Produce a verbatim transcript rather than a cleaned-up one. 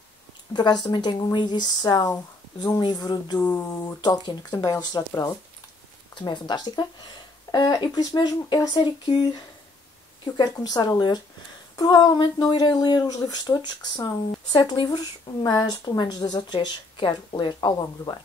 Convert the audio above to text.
Por acaso também tenho uma edição de um livro do Tolkien, que também é ilustrado por ela, que também é fantástica. Uh, e por isso mesmo é a série que, que eu quero começar a ler. Provavelmente não irei ler os livros todos, que são sete livros, mas pelo menos dois ou três quero ler ao longo do ano.